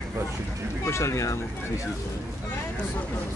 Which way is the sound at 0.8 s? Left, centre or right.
Left.